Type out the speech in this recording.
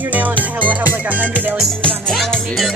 Your nail and it will have like 100 LEDs on it. I don't need.